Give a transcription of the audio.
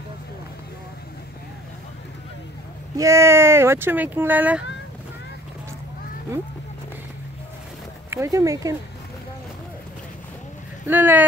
Yay! What you making, Lala? Hmm? What you making? Lula!